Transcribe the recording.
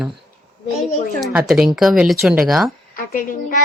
వెళ్ళిపోయెను. అతడింకా వెళ్ళుచుండగా. అతడింకా.